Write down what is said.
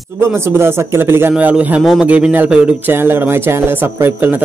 සුබම සුබ දවසක් කියලා පිළිගන්නවා යාළුවෝ හැමෝම Gaming Alpha YouTube channel එකට. මගේ channel එක subscribe කරලා නැත්නම්.